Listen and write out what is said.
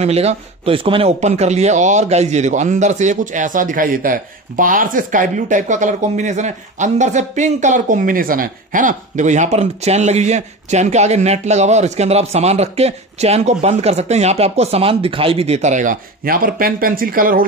मिलेगा। तो इसको मैंने ओपन कर लिया और गाइस ये देखो अंदर से ये कुछ ऐसा दिखाई देता है। बाहर से sky blue type का कलर कॉम्बिनेशन है, अंदर से pink colour combination है, है ना। देखो यहाँ पर चैन लगी हुई है, चैन के आगे नेट लगा हुआ है और इसके अंदर आप सामान रख के चैन को बंद कर सकते हैं। यहाँ पे आपको सामान दिखाई भी देता रहेगा। यहाँ पर pen pencil colour holder.